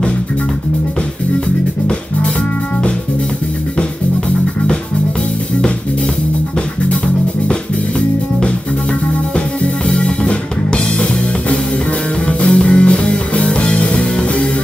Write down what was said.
(no speech)